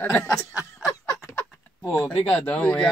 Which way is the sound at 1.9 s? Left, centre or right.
Left.